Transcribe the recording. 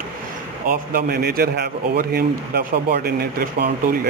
of the manager have over him. The subordinate respond to.